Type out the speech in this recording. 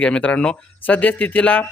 घ्या मित्रांनो, सद्यस्थितीला.